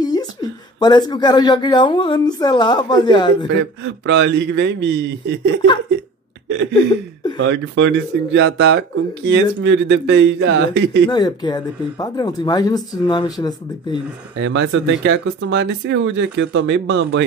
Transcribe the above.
Isso, filho? Parece que o cara joga já há um ano no celular, rapaziada. Pro League vem em mim. ROG Phone 5 já tá com 500 mil de DPI já. Não, e é porque é DPI padrão. Tu imagina se tu não mexer nessa DPI. É, mas eu tenho que acostumar nesse HUD aqui. Eu tomei bambo.